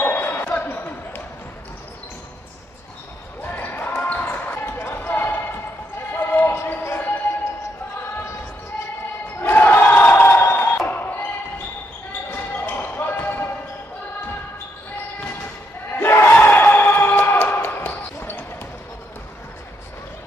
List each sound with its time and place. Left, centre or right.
0.0 s basketball bounce: left
3.4 s basketball bounce: left
9.4 s crowd: left
10.9 s basketball bounce: left
15.9 s battle cry: left
16.3 s a sound: left